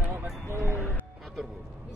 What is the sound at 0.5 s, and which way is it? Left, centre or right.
Speech, right.